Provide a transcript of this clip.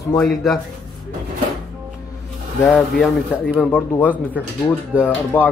سمايل ده بيعمل تقريبا برضو وزن في حدود 4.